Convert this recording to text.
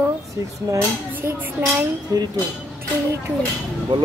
69 69 32 32। বলো।